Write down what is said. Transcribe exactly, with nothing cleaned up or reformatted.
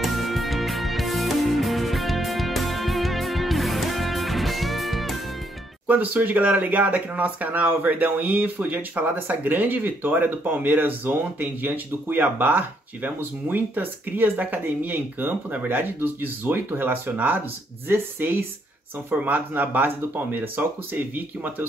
Quando surge, galera ligada aqui no nosso canal Verdão Info, dia de falar dessa grande vitória do Palmeiras ontem diante do Cuiabá. Tivemos muitas crias da academia em campo, na verdade, dos dezoito relacionados, dezesseis são formados na base do Palmeiras. Só o Kuscevic e o Matheus